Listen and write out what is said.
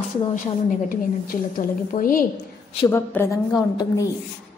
వాస్తు దోషాలు, నెగటివ్ ఎనర్జీలు తొలగిపోయి శుభప్రదంగా ఉంటుంది.